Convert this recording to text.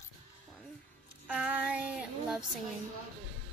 I love singing.